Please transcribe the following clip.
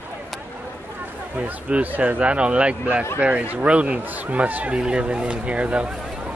Miss Boo says, I don't like blackberries. Rodents must be living in here, though.